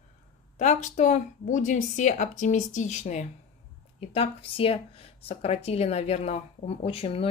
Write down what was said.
Так что будем все оптимистичны. И так все сократили, наверное, очень